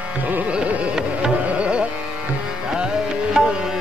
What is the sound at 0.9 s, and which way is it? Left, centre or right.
Carnatic music, centre.